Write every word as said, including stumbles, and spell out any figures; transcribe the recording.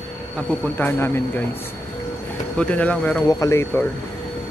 Ang pupuntahan namin, guys. Buti na lang merong walkalator.